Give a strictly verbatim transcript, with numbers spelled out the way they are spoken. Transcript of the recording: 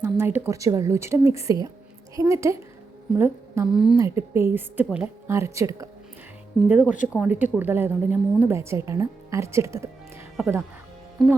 നന്നായിട്ട് കുറച്ച് വെള്ളം ഒഴിച്ചിട്ട് മിക്സ് ചെയ്യുക. എന്നിട്ട് നമ്മൾ നന്നായിട്ട് പേസ്റ്റ് പോലെ അരച്ചെടുക്കുക. എന്റേത് കുറച്ച് ക്വാണ്ടിറ്റി കൂടുതലായതുകൊണ്ട് ഞാൻ മൂന്ന് ബാച്ചായിട്ടാണ് അരച്ചെടുത്തത്. അപ്പോൾ ഇതാ നമ്മൾ.